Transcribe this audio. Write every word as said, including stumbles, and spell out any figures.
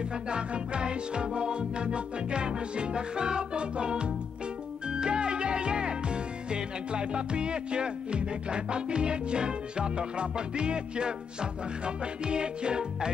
Vandaag een prijs gewonnen op de kermis in de Grabbelton. Yeah, yeah, yeah! In een klein papiertje. In een klein papiertje. Zat een grappig diertje. Zat een grappig diertje.